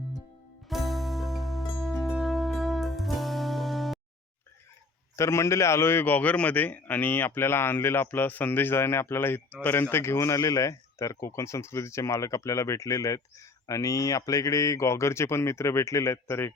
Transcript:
तर मंडळी, आलो आहे गॉगरमध्ये आणि आपल्याला आणलेला आपला संदेश दादाने आपल्याला इथपर्यंत घेऊन आलेला आहे. तर कोकण संस्कृतीचे मालक आपल्याला भेटलेले आहेत आणि आपल्या इकडे गॉगरचे पण मित्र भेटलेले आहेत. तर एक.